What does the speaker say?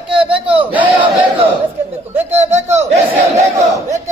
ಬೇಕು, ಬೇಕೇ ಬೇಕು, ಬೇಕೇ ಬೇಕು.